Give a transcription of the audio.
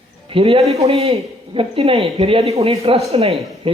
फिर्यादी कोणी व्यक्ती नाही, फिर्यादी कोणी ट्रस्ट नाही.